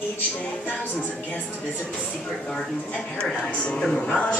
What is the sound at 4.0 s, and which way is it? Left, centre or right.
Speech, left.